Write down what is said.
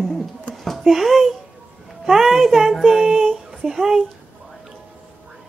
Say hi. Hi, Dante. Say hi.